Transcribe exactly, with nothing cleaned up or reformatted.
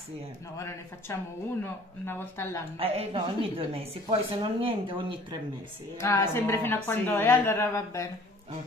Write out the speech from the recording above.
Sì. No, ora ne facciamo uno una volta all'anno. Eh, eh, no, ogni due mesi, poi se non niente ogni tre mesi. Andiamo- Ah, sempre fino a quando sì. E allora va bene.